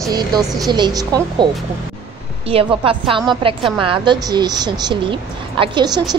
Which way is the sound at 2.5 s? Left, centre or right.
Centre.